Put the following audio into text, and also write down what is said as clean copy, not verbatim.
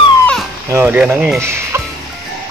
Oh, dia nangis.